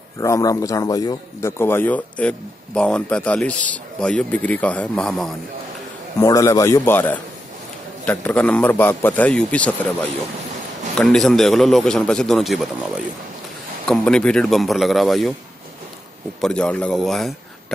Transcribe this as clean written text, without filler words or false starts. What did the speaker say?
राम राम किसान भाइयों, देखो भाइयों एक 5245 भाइयों बिक्री का है, महामान मॉडल है भाइयों 12। ट्रैक्टर का नंबर बागपत है, यूपी 17 भाइयों। कंडीशन देख लो, लोकेशन पे से दोनों चीज बताऊंगा भाइयों। Company fitted bumper लग रहा भाइयों, ऊपर जाल लगा हुआ है।